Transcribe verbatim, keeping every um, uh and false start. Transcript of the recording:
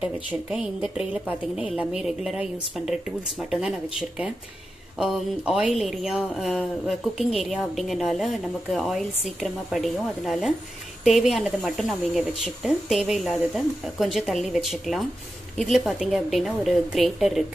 வச்சுருக்கேன். இந்த ட்ரேயில் பார்த்தீங்கன்னா எல்லாமே ரெகுலராக யூஸ் பண்ணுற டூல்ஸ் மட்டும்தான் நான் வச்சுருக்கேன். Oil area, cooking area அப்படிங்கிறனால நமக்கு ஆயில் சீக்கிரமாக படியும். அதனால தேவையானதை மட்டும் நம்ம இங்கே வச்சுக்கிட்டு தேவையில்லாததை கொஞ்சம் தள்ளி வச்சுக்கலாம். இதில் பார்த்தீங்க அப்படின்னா ஒரு கிரேட்டர் இருக்குது.